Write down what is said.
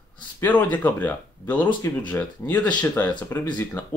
С 1 декабря белорусский бюджет не досчитается приблизительно.